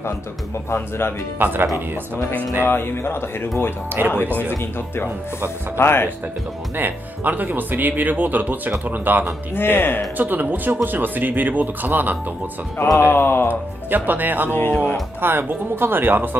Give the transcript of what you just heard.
監督、まあ、パンズ・ラビリンス。パンズ・ラビリンス。まあ、その辺が有名かな。あとヘルボーイとか、ヘルボーイですよ。アメコミ好きにとっては。うん、とかの作品でしたけどもね、あの時もスリービルボードのどっちが取るんだなんて言って、ちょっとね、持ち起こしにはスリービルボードかななんて思ってたところで、やっぱね、はい、僕もかなりあの作